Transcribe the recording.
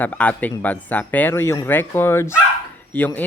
Ating bansa. Pero yung records, yung